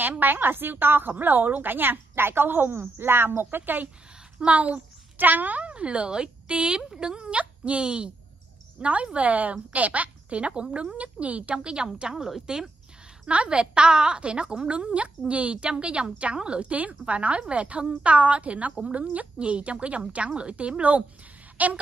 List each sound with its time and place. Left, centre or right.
0.0 s a woman's voice: right
1.1 s a woman's voice: right
4.5 s a woman's voice: right
5.1 s speech: right
5.7 s a woman's voice: right
12.2 s a woman's voice: centre
13.3 s a woman's voice: right